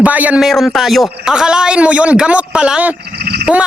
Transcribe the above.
Bayan meron tayo. Akalain mo yon, gamot pa lang.